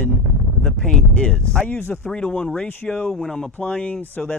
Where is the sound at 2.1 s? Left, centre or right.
Centre.